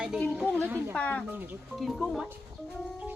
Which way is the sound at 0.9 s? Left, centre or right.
Centre.